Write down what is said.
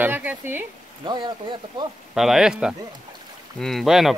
¿Verdad que sí? No, ya la cogí, topó. ¿Para esta? Sí. Bueno.